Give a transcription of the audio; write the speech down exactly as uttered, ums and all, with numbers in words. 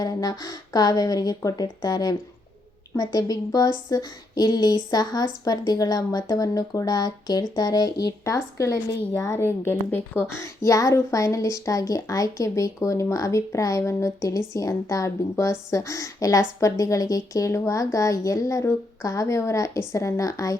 ಕಾವ್ಯ ಅವರಿಗೆ ಕೊಟ್ಟಿರ್ತಾರೆ. ಮತ್ತು ಬಿಗ್ ಬಾಸ್ ಇಲ್ಲಿ ಸಹ ಸ್ಪರ್ಧಿಗಳ ಮತವನ್ನು ಕೂಡ ಕೇಳ್ತಾರೆ. ಈ ಟಾಸ್ಕ್ಗಳಲ್ಲಿ ಯಾರು ಗೆಲ್ಲಬೇಕು, ಯಾರು ಫೈನಲಿಸ್ಟ್ ಆಗಿ ಆಯ್ಕೆ ಬೇಕು, ನಿಮ್ಮ ಅಭಿಪ್ರಾಯವನ್ನು ತಿಳಿಸಿ ಅಂತ ಬಿಗ್ ಬಾಸ್ ಎಲ್ಲ ಸ್ಪರ್ಧಿಗಳಿಗೆ ಕೇಳುವಾಗ ಎಲ್ಲರೂ ಕಾವ್ಯವರ ಹೆಸರನ್ನು ಆಯ್ಕೆ.